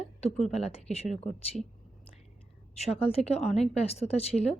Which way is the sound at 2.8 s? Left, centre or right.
Left.